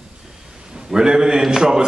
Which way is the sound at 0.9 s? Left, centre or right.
Right.